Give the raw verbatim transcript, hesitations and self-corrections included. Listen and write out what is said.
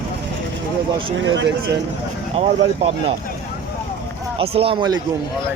সুপ্রিয় দর্শক, দেখছেন, আমার বাড়ি পাবনা। আসসালামু আলাইকুম।